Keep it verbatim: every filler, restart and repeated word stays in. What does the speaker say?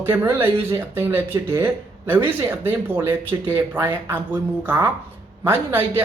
ကင်မရွန်လက်ရွေးစင်အသင်းလည်းဖြစ်တယ်လက်ရွေးစင်အသင်းဖော်လည်းဖြစ်တဲ့ Bryan Mbeumo က Man United။